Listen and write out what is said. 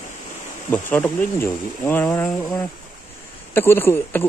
Bâh, sodok dâ' enjâ' ghi. Ora, ora, ora. Tegghu', tegghu', tegghu'.